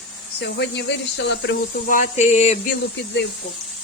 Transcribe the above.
Сьогодні вирішила приготувати білу підливку.